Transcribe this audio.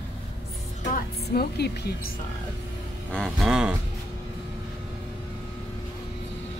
Hot smoky peach sauce. Uh-huh.